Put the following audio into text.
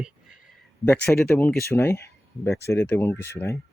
Back সাইডে তেমন কিছু নাই, ব্যাক সাইডে তেমন কিছু নাই।